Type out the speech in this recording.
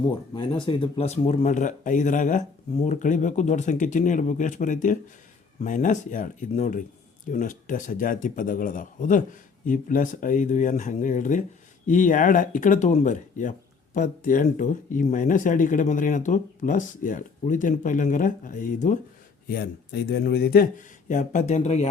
3. -5 plus 3 ಮಾಡ್ರೆ ಐದರಾಗ 3 ಕಳಿಬೇಕು, ದೊಡ್ಡ ಸಂಖ್ಯೆ ಚಿಹ್ನೆ ಇಡಬೇಕು. ಎಷ್ಟು ಬರೈತಿ? -2. ಇದು ನೋಡ್ರಿ, ಇವನಷ್ಟೇ ಸಜಾತಿ ಪದಗಳದಾವ, ಹೌದಾ? ಈ ಪ್ಲಸ್ 5 ಎನ್ ಹಂಗೆ ಹೇಳ್ರಿ. ಈ ಎರಡು ಈ ಕಡೆ ತೊಗೊಂಡು ಬರ್ರಿ. 78, ಈ -2 ಈ ಕಡೆ ಬಂದ್ರೆ ಏನಾಯ್ತು? ಪ್ಲಸ್ 2. ಉಳಿತೇನಪ್ಪ ಇಲ್ಲ ಹಂಗಾರೆ? 5 ಎನ್, 5 ಎನ್ ಉಳಿದೈತೆ. 78ರಾಗ.